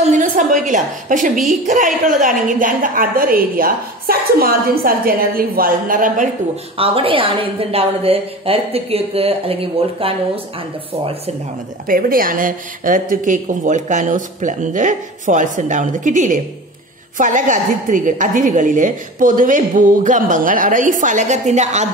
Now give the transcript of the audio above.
ഒന്നിനും സംഭവിക്കില്ല. പക്ഷെ weaker ആയിട്ടുള്ളതാണെങ്കിൽ than the other area, such margins are generally vulnerable to. അവിടെയാണ് എന്തുണ്ടാവുന്നത്? എർത്ത് ക്വേക്ക് അല്ലെങ്കിൽ volcanoes and the false ഉണ്ടാവുന്നത്. അപ്പൊ എവിടെയാണ് എർത്ത് ക്വേക്കും വോൾക്കാനോസ് ഫോൾസ് ഉണ്ടാവുന്നത്? കിട്ടിയില്ലേ? ഫലക അതിരുകളിൽ പൊതുവെ ഭൂകമ്പങ്ങൾ, അവിടെ ഈ ഫലകത്തിന്റെ